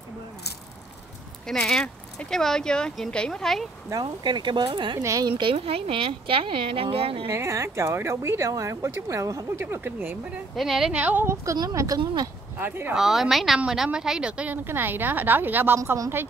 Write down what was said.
Đây nè, thấy trái bơ chưa? Nhìn kỹ mới thấy. Đâu, cái này cái bơ hả? Đây nè, nhìn kỹ mới thấy nè, trái nè, đang ra nè. Nè hả? Trời ơi, đâu biết đâu mà, không có chút nào, không có chút nào kinh nghiệm hết đó. Đây nè, ú, cưng lắm nè, cưng lắm nè. Thấy rồi. Rồi, mấy năm rồi đó mới thấy được cái này đó, hồi đó giờ ra bông không thấy.